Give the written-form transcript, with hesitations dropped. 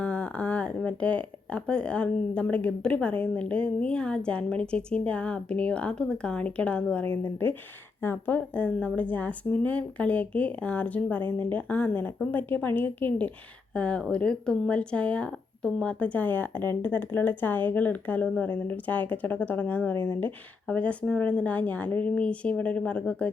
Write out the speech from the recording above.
ആ മറ്റേ അപ്പോൾ നമ്മുടെ ഗബ്രി പറയുന്നുണ്ട്, നീ ആ ജാൻമണി ചേച്ചീന്റെ ആ അഭിനയം അതൊന്ന് കാണിക്കടാന്ന് പറയുന്നുണ്ട്. അപ്പോൾ നമ്മുടെ ജാസ്മിനെ കളിയാക്കി അർജുൻ പറയുന്നുണ്ട്, ആ നിനക്കും പറ്റിയ പണിയൊക്കെ ഉണ്ട്, ഒരു തുമ്മൽ ചായ തുമ്മാത്ത ചായ രണ്ട് തരത്തിലുള്ള ചായകൾ എടുക്കാമല്ലോ എന്ന് പറയുന്നുണ്ട്. ഒരു ചായ കച്ചവടമൊക്കെ തുടങ്ങാമെന്ന് പറയുന്നുണ്ട്. അപ്പോൾ ജാസ്മിൻ പറയുന്നുണ്ട്, ആ ഞാനൊരു മീശ ഇവിടെ ഒരു മറുകൊക്കെ.